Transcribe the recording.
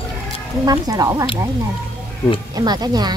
Nước mắm sẽ đổ ra để nè. Ừ. Em mời cả nhà.